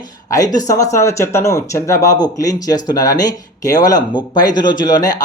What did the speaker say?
5 సంవత్సరాల చెత్తను చంద్రబాబు క్లీన్ చేస్తున్నారని, కేవలం 35 రోజుల్లోనే.